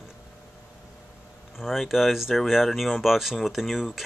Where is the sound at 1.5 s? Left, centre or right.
Centre.